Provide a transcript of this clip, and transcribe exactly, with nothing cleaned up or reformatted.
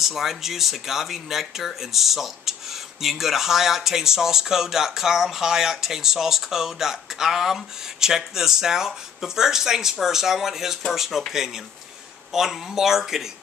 Lime juice, agave nectar, and salt. You can go to high octane sauce co dot com, high octane sauce co dot com. Check this out. But first things first, I want his personal opinion on marketing.